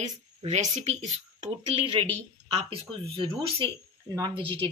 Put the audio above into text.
Recipe is totally ready. आप इसको ज़रूर से नॉन वेजिटेरियन।